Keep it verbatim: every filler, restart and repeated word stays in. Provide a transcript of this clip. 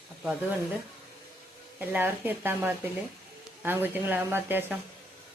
അപ്പോൾ അതുകൊണ്ട് എല്ലാവർക്കും എത്താൻ പാകത്തിൽ, ആൺകൊച്ചുങ്ങളാകുമ്പോൾ അത്യാവശ്യം.